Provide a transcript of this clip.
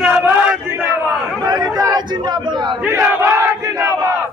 जिंदाबाद जिंदाबाद जिंदाबाद जिंदाबाद।